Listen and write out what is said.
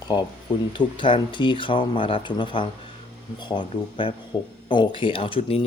ขอบคุณทุกท่านที่เข้ามารับชมรับฟัง ผมขอดูแป๊บ6โอเค เอาชุดนี้